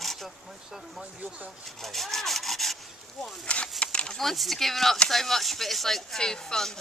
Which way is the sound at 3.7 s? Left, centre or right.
Left.